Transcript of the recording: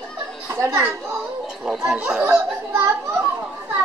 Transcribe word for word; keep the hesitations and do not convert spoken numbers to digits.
在录影。出来看一下。